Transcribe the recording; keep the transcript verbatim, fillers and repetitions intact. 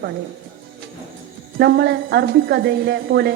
പണിയും. നമ്മളെ അറബിക്കഥയിലെ പോലെ.